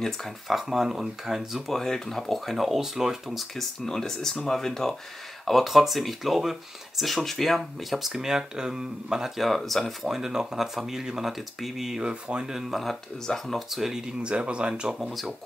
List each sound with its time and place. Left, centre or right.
0.5 s speech: centre
3.5 s speech: centre
9.4 s speech: centre
10.0 s speech: centre
12.7 s speech: centre
13.7 s speech: centre
15.0 s speech: centre